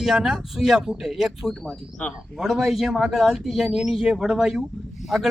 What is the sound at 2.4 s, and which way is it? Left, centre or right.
Speech, centre.